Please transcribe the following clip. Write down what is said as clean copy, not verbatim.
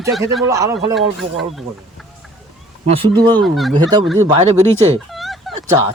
চা খেতে বলো আরো ভালো, অল্প অল্প করে। না শুধু হেতা যদি বাইরে বেরিয়েছে চা।